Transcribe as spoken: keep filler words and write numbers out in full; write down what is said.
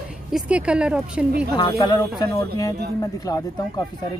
इसके colour option भी होंगे। हाँ, कलर ऑप्शन और भी हैं दीदी, मैं दिखला देता हूँ, काफ़ी सारे।